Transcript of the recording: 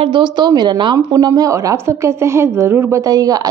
दोस्तों, मेरा नाम पूनम है और आप सब कैसे हैं ज़रूर बताइएगा।